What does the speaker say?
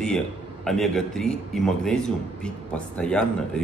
Омега-3 и магнезиум пить постоянно.